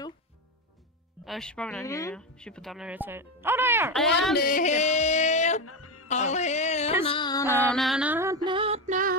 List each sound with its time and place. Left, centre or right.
1.2 s a woman's voice: centre
4.4 s music: left
5.6 s music: left
6.0 s music: centre
7.6 s female singing: centre; by 9.1 s right